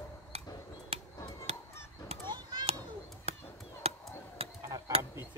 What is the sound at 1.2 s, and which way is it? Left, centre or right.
Children playing, left.